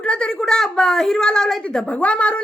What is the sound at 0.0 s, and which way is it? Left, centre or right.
A woman's voice, left.